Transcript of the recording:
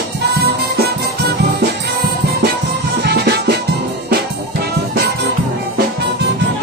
(no speech)